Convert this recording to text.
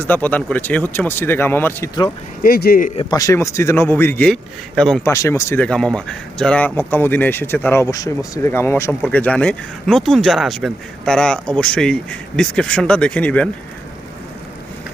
সেজদা প্রদান করেছে। এ হচ্ছে মসজিদে গামামার চিত্র। এই যে পাশে মসজিদে নববীর গেট এবং পাশে মসজিদে গামামা। যারা মক্কা মদিনা এসেছে তারা অবশ্যই মসজিদে গামামা সম্পর্কে জানে। নতুন যারা আসবেন তারা অবশ্যই ডিসক্রিপশনটা দেখে নেবেন।